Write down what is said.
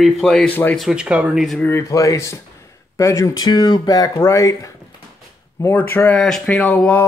Replaced, light switch cover needs to be replaced. Bedroom 2, back right. More trash, paint on the wall.